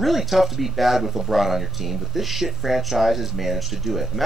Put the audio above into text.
Really tough to be bad with LeBron on your team, but this shit franchise has managed to do it.